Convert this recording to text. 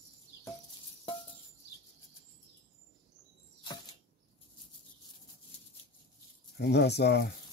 And those